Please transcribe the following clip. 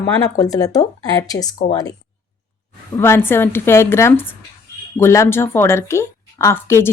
సమాన కొలతలతో యాడ్ చేసుకోవాలి. 175 grams gulab jam పౌడర్కి half KG.